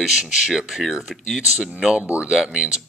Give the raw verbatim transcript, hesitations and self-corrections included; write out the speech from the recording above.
Relationship here. If it eats the number, that means